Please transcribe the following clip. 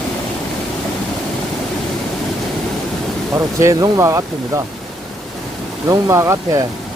바로 제 농막 앞입니다. 농막 앞에.